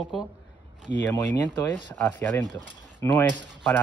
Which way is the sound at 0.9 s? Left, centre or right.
Centre.